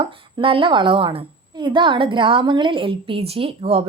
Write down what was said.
നല്ല വളമാണ്. ഇതാണ് ഗ്രാമങ്ങളിൽ LPG.